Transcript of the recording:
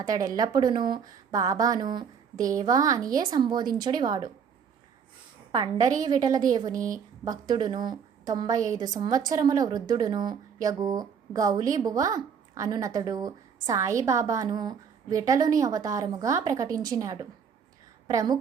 అతడెల్లప్పుడునూ బాబాను దేవా అనియే సంబోధించెడివాడు. పండరీ విఠలదేవుని భక్తుడును 95 సంవత్సరముల వృద్ధుడును యగు గౌలీబువా అనునతడు సాయిబాబాను విఠలుని అవతారముగా ప్రకటించినాడు. ప్రముఖ.